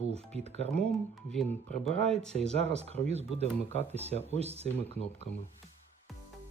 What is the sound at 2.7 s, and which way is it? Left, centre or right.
Speech, right.